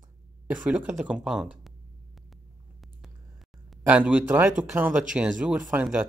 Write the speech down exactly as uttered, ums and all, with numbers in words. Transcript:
If we look at the compound and we try to count the chains, we will find that.